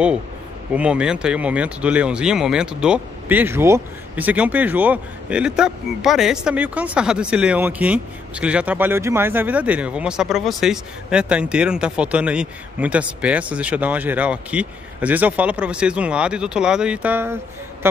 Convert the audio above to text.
O momento aí, o momento do leãozinho, o momento do Peugeot. Esse aqui é um Peugeot, ele parece tá meio cansado esse leão aqui, hein? Acho que ele já trabalhou demais na vida dele. Eu vou mostrar pra vocês, né? Tá inteiro, não tá faltando aí muitas peças. Deixa eu dar uma geral aqui. Às vezes eu falo pra vocês de um lado e do outro lado aí tá